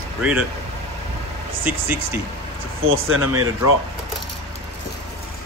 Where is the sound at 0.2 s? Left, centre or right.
Centre.